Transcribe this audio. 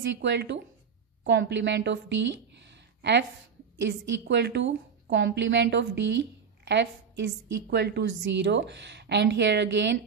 Is equal to complement of D, F is equal to complement of D, F is equal to 0, and here again.